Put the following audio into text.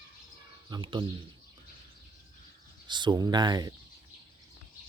ลำต้น สูงได้